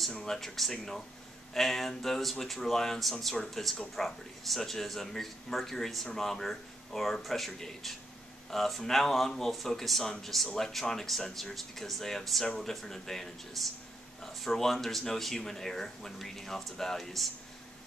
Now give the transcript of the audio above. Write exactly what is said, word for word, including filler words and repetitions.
An electric signal, and those which rely on some sort of physical property, such as a mercury thermometer or pressure gauge. Uh, from now on, we'll focus on just electronic sensors because they have several different advantages. Uh, for one, there's no human error when reading off the values.